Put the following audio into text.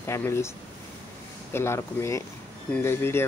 Families எல்லாருக்குமே. இந்த video.